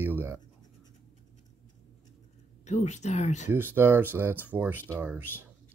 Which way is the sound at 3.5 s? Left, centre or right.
Centre.